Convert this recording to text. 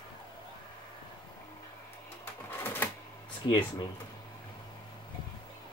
Excuse me.